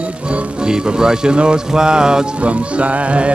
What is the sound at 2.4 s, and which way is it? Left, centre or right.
Music, right.